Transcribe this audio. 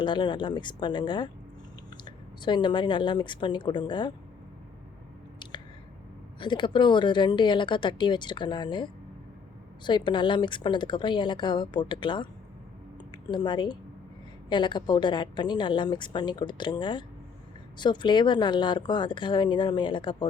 கலரில் நல்லா மிக்ஸ் பண்ணுங்கள். ஸோ இந்த மாதிரி நல்லா மிக்ஸ் பண்ணி கொடுங்க. அதுக்கப்புறம் ஒரு 2 ஏலக்காய் தட்டி வச்சுருக்கேன் நான். ஸோ இப்போ நல்லா மிக்ஸ் பண்ணதுக்கப்புறம் ஏலக்காவை போட்டுக்கலாம். இந்த மாதிரி ஏலக்காய் பவுடர் ஆட் பண்ணி நல்லா மிக்ஸ் பண்ணி கொடுத்துருங்க. ஸோ ஃப்ளேவர் நல்லாயிருக்கும், அதுக்காக வேண்டி தான் நம்ம ஏலக்காய் பவுடர்.